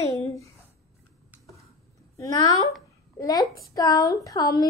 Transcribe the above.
Now let's count how many.